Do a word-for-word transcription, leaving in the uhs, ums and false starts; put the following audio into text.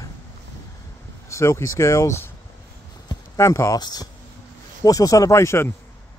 Silky skills. And passed. What's your celebration?